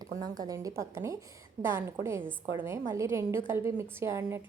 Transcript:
పెట్టుకున్నాం కదండి పక్కనే, దాన్ని కూడా వేసేసుకోవడమే. మళ్ళీ రెండు కలిపి మిక్సీ ఆడినట్లు.